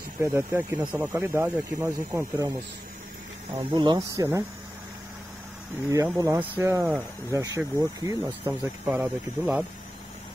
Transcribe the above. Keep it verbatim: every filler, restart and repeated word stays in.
Pedra até aqui nessa localidade. Aqui nós encontramos a ambulância, né? E a ambulância já chegou aqui, nós estamos aqui parados aqui do lado.